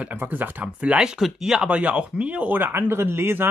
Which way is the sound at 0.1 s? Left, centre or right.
Right.